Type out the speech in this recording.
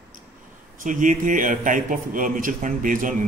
सो ये थे type of mutual fund based on।